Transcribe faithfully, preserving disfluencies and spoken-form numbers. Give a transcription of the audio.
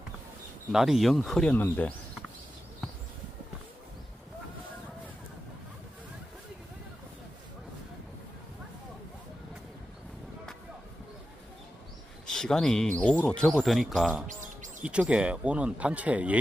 날이 영 흐렸는데 시간이 오후로 접어드니까 이쪽에 오는 단체.